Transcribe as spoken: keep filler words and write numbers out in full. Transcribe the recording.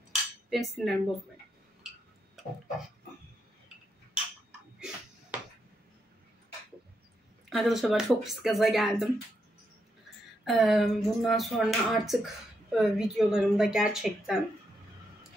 Benim sinirlerimi bozmayın. Arkadaşlar ben çok pis gaza geldim. Bundan sonra artık videolarımda gerçekten